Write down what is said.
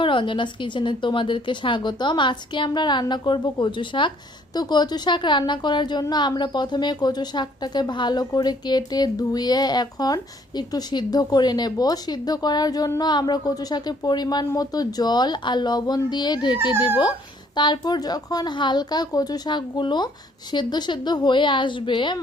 রঞ্জনাস কিচেনে তোমাদেরকে স্বাগতম। আজকে আমরা রান্না করব কচু শাক। তো কচু শাক রান্না করার জন্য আমরা প্রথমে কচু শাকটাকে ভালো করে কেটে ধুয়ে এখন একটু সিদ্ধ করে নেব। সিদ্ধ করার জন্য আমরা কচু শাকে পরিমাণ মতো জল আর লবণ দিয়ে ঢেকে দেব। তারপর যখন হালকা কচু শাকগুলো সেদ্ধ সেদ্ধ হয়ে আসবে,